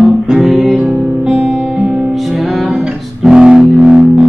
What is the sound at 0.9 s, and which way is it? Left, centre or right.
Music, centre.